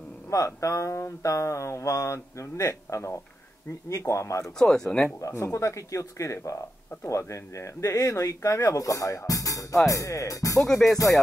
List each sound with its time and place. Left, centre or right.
0.3 s speech: left
4.6 s speech: centre
5.2 s speech: left